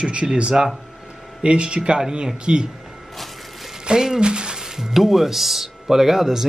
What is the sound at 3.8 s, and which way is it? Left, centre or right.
Speech, centre.